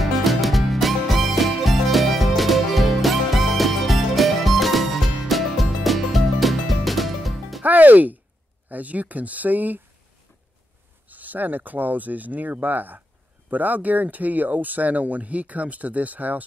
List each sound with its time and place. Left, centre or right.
0.0 s music: centre
7.6 s music: right
8.6 s speech: right
11.1 s speech: right